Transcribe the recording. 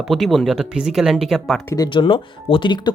প্রতিবন্ধী অর্থাৎ physical handicap প্রার্থীদের জন্য অতিরিক্ত।